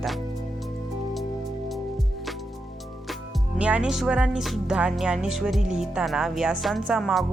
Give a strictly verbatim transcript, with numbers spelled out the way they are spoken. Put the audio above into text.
ज्ञानेश्वरांनी सुद्धा ज्ञानेश्वरी लिहिताना व्यासांचा मागोवा.